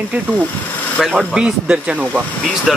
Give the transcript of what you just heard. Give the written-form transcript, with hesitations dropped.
22 और 20 दर्जन होगा। 20।